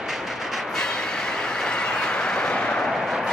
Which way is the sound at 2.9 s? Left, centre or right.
Centre.